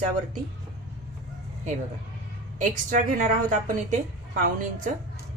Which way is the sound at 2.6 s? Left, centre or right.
Right.